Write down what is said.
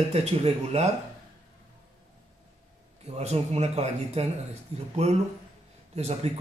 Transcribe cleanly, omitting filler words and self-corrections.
Techo irregular, que va a ser como una cabañita al estilo pueblo. Entonces aplico.